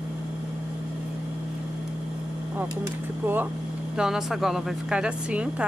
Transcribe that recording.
Ó, como que ficou. Então, a nossa gola vai ficar assim, tá?